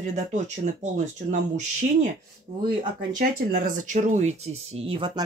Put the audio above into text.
Сосредоточены полностью на мужчине, вы окончательно разочаруетесь и в отношениях.